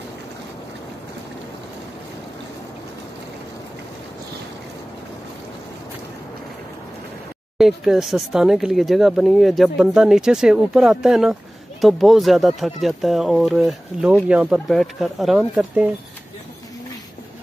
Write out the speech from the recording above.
एक सस्ताने के लिए जगह बनी हुई है। जब बंदा नीचे से ऊपर आता है ना तो बहुत ज़्यादा थक जाता है और लोग यहाँ पर बैठकर आराम करते हैं।